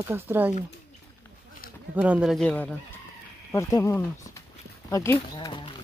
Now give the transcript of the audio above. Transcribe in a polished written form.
Vacas trae. ¿Por dónde la llevará? Partémonos. Aquí.